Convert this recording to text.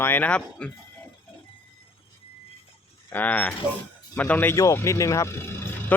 น่อยนะครับ มันต้องได้โยกนิดนึงนะครับ